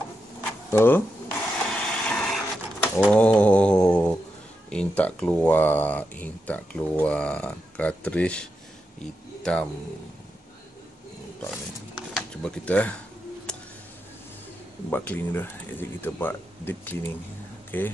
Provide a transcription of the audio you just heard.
Oh. Oh, ink tak keluar, ink tak keluar. Cartridge hitam. Tak ni. Cuba kita buat cleaning dulu. Jadi kita buat deep cleaning. Okey.